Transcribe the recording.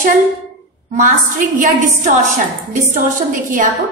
Mastering या distortion. Distortion देखिए आप।